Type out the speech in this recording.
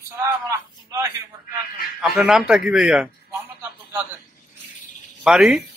আপনার নামটা কি ভাইয়া? মোহাম্মদ আব্দুল কাদের। বাড়ি?